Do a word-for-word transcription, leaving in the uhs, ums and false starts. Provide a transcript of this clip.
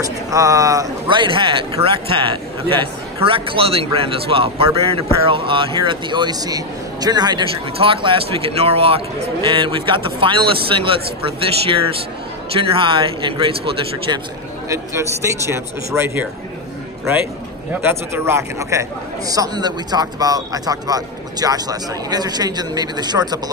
Uh, right hat, correct hat, okay. Yes. Correct clothing brand as well. Barbarian Apparel uh, here at the O A C Junior High District. We talked last week at Norwalk, and we've got the finalist singlets for this year's junior high and grade school district champs. Uh, state champs is right here, right? Yep. That's what they're rocking. Okay, something that we talked about, I talked about with Josh last night. You guys are changing maybe the shorts up a little.